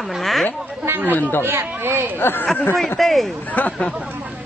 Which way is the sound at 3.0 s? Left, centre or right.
Centre.